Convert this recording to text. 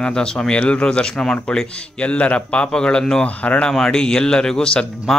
ಸ್ವಾಮಿ ಎಲ್ಲರೂ ದರ್ಶನ ಮಾಡ್ಕೊಳ್ಳಿ. ಎಲ್ಲರ ಪಾಪಗಳನ್ನು ಹರಣ ಮಾಡಿ ಎಲ್ಲರಿಗೂ.